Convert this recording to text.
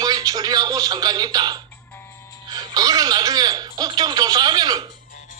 처리하고 상관이 있다. 그거는 나중에 국정조사하면은.